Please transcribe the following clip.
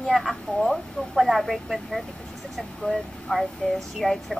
Niya ako to collaborate with her because she's such a good artist. She writes her